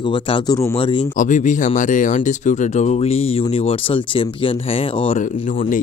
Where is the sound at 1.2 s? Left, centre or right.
Left.